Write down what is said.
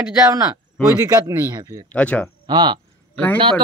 जाओ ना, कोई दिक्कत नहीं है फिर। अच्छा। हाँ, इतना।